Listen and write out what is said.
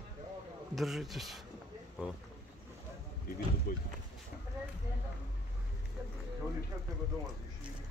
Držite se. Hvala. I vi takođe.